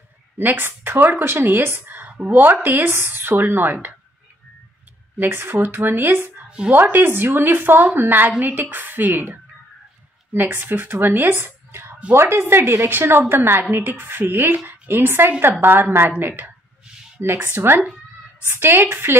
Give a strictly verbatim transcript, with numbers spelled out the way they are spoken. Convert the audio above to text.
Next third question is, what is solenoid? Next fourth one is, what is uniform magnetic field? Next fifth one is, what is the direction of the magnetic field inside the bar magnet? Next one, state